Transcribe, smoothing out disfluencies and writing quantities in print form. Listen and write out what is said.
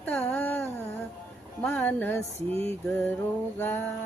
मानसिक रोगा.